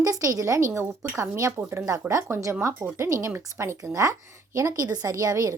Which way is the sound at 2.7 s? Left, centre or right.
Right.